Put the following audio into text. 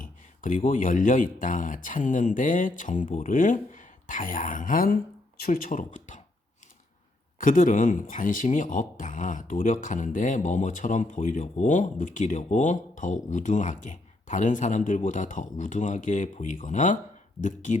그리고 열려 있다. 찾는데 정보를 다양한 출처로부터. 그들은 관심이 없다. 노력하는데 뭐뭐처럼 보이려고, 느끼려고 더 우등하게, 다른 사람들보다 더 우등하게 보이거나 느끼.